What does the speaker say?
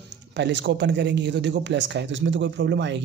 पहले इसको ओपन करेंगे, ये तो देखो प्लस का है तो इसमें तो कोई प्रॉब्लम आएगी।